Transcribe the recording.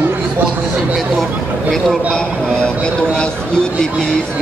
Sports Station Petrol Pump Petronas UTP.